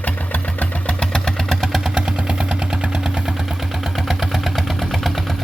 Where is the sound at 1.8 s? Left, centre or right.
Centre.